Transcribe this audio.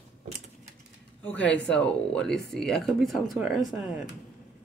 Okay, so let's see. I could be talking to an earth sign.